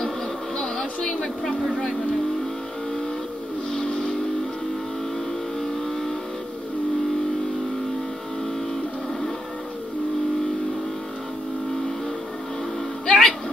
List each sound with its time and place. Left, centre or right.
0.6 s a sound: centre
3.7 s vehicle: centre
13.0 s music: centre